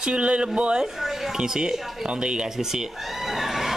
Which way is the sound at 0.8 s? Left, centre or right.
Centre.